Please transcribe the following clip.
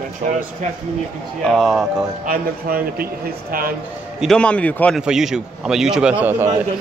Testing you can see. Oh god. And I'm trying to beat his time. You don't mind me recording for YouTube? I'm a YouTuber, so it's alright.